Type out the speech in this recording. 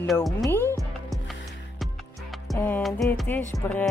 Loni. En dit is.